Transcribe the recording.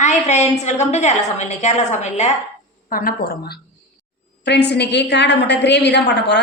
Hi friends, welcome to Kerala சமையல். கேரளா சமையலில் பண்ண போகிறோமா ஃப்ரெண்ட்ஸ், இன்றைக்கி காடை முட்டை கிரேவி தான் பண்ண போகிறோம்.